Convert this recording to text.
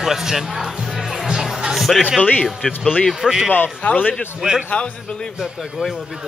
Question. But it's believed. It's believed. First of all, religious. How is it believed that the Goyim will be